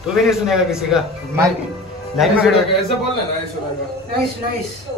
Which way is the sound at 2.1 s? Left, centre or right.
Centre.